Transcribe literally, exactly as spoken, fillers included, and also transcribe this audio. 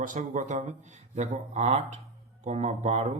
গসাগু কত হবে? দেখো, আট কমা বারো।